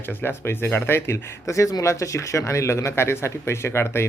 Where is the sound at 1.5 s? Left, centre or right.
Left.